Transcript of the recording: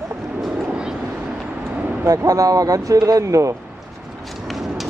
Da kann er aber ganz schön rennen, du.